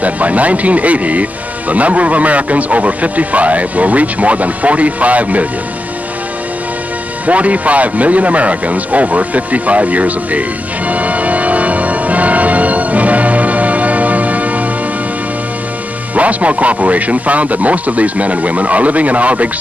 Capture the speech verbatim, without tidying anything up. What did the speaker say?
That by nineteen eighty, the number of Americans over fifty-five will reach more than forty-five million. forty-five million Americans over fifty-five years of age. Rossmore Corporation found that most of these men and women are living in our big